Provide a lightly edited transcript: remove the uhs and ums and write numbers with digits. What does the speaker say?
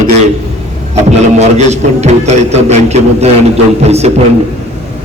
आपल्याला मॉर्गेज पण ठेवता येतं बँकेमध्ये आणि दोन पैसे पण.